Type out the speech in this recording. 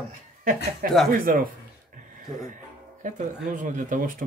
Так. Будь здоров. Это нужно для того, чтобы